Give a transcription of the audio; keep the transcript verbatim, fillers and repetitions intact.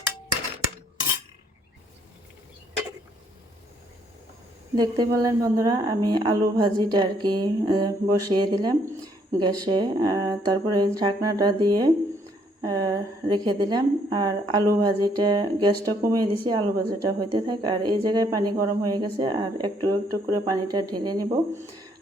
দেখতে পারলেন বন্ধুরা, আমি আলু ভাজিটা আর কি বসিয়ে দিলাম গ্যাসে। তারপরে ঢাকনাটা দিয়ে রেখে দিলাম। আর আলু ভাজিটা গ্যাসটা কমিয়ে দিছি, আলু ভাজিটা হইতে থাকে। আর এই জায়গায় পানি গরম হয়ে গেছে, আর একটু একটু করে পানিটা ঢেলে নেব।